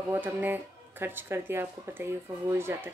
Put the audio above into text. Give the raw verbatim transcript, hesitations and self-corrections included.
बहुत हमने खर्च कर दिया, आपको पता ही हो ही जाता है।